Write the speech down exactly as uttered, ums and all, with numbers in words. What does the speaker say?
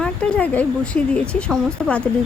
একটা জায়গায় বসিয়ে দিয়েছি সমস্ত পাতুরি।